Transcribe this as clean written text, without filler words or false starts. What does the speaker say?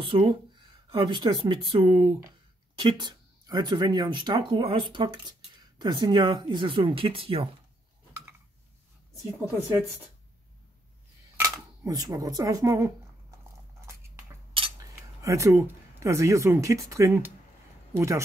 So habe ich das mit so Kit. Also wenn ihr einen Stako auspackt, da sind ja, ist ja so ein Kit hier. Sieht man das jetzt? Muss ich mal kurz aufmachen. Also da ist hier so ein Kit drin, wo der